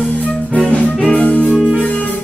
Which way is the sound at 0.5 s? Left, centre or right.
Centre.